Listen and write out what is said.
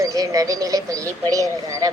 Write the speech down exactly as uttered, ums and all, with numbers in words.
ஒன்றிய நடுநிலைப்பள்ளி, படியக்ரஹாரம்.